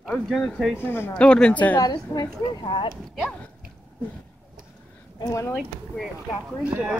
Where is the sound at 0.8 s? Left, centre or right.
Left.